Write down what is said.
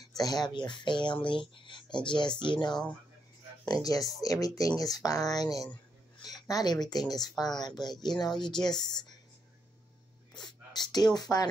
To have your family and just, you know, and just everything is fine. And not everything is fine, but, you know, you just still find